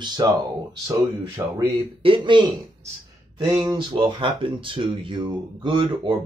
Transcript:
Sow, so you shall reap. It means things will happen to you, good or